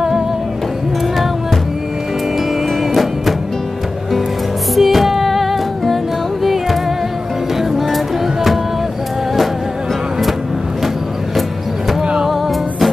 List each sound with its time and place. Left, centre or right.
2.9 s music: centre
4.7 s music: centre
12.0 s music: right